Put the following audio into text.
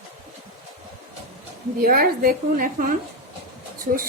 Viewers দেখুন, এখন সর্ষে।